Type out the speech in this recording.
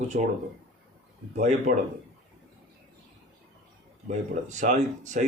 చూడదు, భయపడదు, భయపడదు.